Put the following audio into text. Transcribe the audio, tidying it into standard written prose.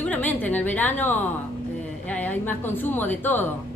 Seguramente en el verano hay más consumo de todo.